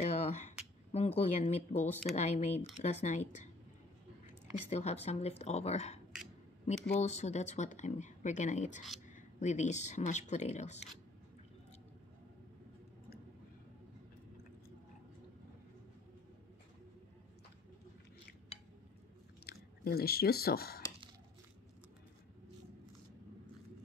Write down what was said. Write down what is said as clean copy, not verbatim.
The Mongolian meatballs that I made last night. We still have some leftover meatballs, so that's what we're gonna eat with these mashed potatoes. Delicioso.